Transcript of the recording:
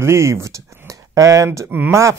Lived and mapped.